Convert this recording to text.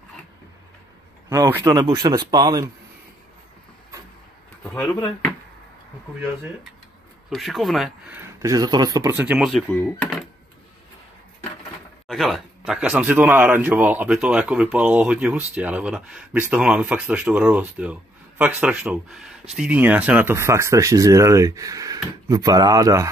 No už to nebo už se nespálím. Tohle je dobré. Jako viděl jsi je? Jsou šikovné. Takže za tohle 100% moc děkuju. Tak hele, tak já jsem si to naaranžoval, aby to jako vypadalo hodně hustě, ale my z toho máme fakt strašnou radost, jo. Fakt strašnou. Z té dýně, já jsem na to fakt strašně zvědavý. No paráda.